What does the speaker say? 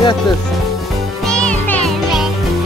¿Qué haces?